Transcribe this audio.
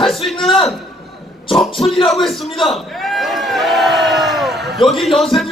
할 수 있는 한 청춘이라고 했습니다. 여기 연세대.